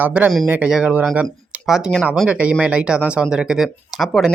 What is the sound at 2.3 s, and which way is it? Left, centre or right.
Speech, right.